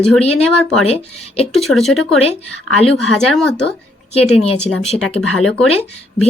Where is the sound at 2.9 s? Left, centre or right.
Centre.